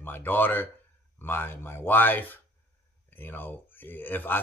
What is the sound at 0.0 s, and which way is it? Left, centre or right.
A man's voice, left.